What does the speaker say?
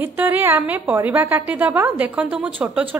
ଭିତରେ ଆମେ ପରିବା କାଟିଦେବା। ଦେଖନ୍ତୁ, ମୁଁ ଛୋଟ ଛୋଟ।